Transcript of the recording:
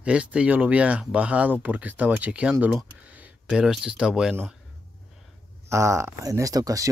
Este yo lo había bajado porque estaba chequeándolo, pero este está bueno. En esta ocasión.